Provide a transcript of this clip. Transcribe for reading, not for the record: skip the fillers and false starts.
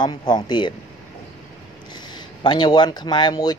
ផងទៀត។ បញ្ញវន្តខ្មែរមួយ